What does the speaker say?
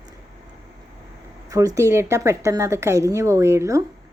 Full തീയിലിട്ടാൽ പെട്ടെന്ന് അത് കരിഞ്ഞു പോവുകയുള്ളൂ.